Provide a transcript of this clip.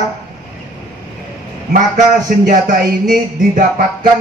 Maka senjata ini didapatkan.